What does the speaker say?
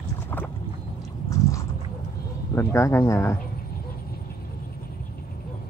Lên cá cả nhà.